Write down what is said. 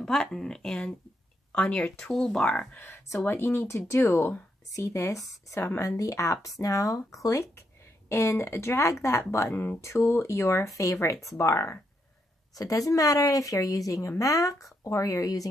Button and on your toolbar. So what you need to do, see this? So I'm on the apps now. Click and drag that button to your favorites bar. So it doesn't matter if you're using a Mac or you're using